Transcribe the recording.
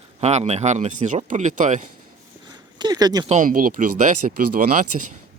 Гарний, гарний сніжок пролітає. Кілька днів тому було плюс 10, плюс 12.